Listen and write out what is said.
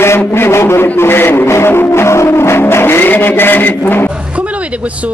Come lo vede questo